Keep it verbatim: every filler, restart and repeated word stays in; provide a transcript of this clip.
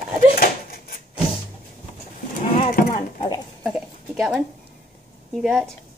Ah, come on. Okay. Okay, you got one? You got?